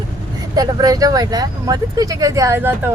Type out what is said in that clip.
त्याला प्रश्न पडला, मध्येच कसे काय जातो.